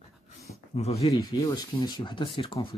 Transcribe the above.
On va vérifier واش كاينه شي وحده circonflexe.